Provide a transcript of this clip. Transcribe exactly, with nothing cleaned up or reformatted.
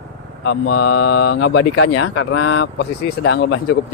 uh, mengabadikannya karena posisi sedang lumayan cukup.